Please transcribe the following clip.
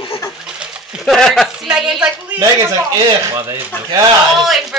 Megan's like, leave Megan's like, ugh. Well, they have no God.